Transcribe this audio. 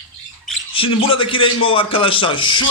Şimdi buradaki Rainbow arkadaşlar şu.